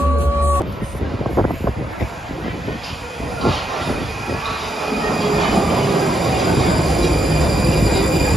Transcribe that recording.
(no speech)